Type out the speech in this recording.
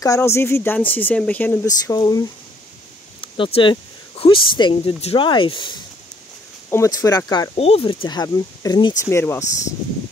Elkaar als evidentie zijn beginnen beschouwen. Dat de goesting, de drive om het voor elkaar over te hebben, er niet meer was.